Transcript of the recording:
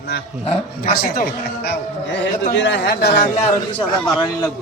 হ্যাঁ? আশি তো। হ্যাঁ, রাখলে আরো 20,000 বাড়ানি লাগবে।